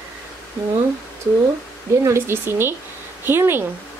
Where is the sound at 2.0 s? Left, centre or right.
Right.